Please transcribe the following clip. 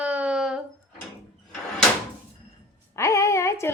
আয় আয় আয়, চলে।